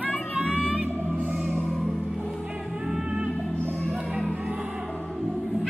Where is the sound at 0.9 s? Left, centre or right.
Right.